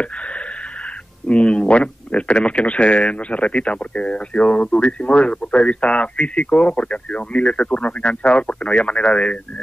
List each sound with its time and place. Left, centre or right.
1.2 s speech: left